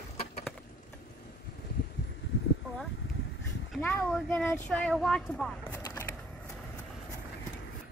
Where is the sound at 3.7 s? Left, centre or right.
Centre.